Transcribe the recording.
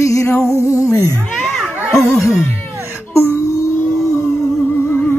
On me. Oh, ooh.